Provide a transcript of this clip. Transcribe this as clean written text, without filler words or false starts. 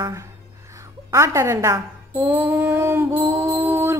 ஆட்டரண்டா. ஓம் பூர்.